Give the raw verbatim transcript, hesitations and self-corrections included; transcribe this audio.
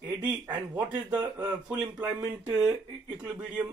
A D. And what is the uh, full employment uh, equilibrium?